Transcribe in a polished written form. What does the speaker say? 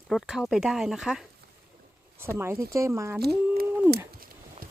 รถเข้าไปได้นะคะ สมัยที่เจ้มานู่น